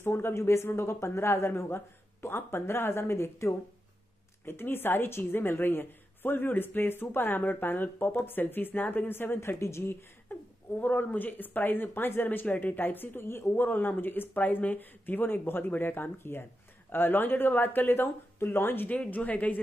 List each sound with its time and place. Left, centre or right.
0.0 s speech: left
10.3 s speech: left
18.9 s a woman's voice: left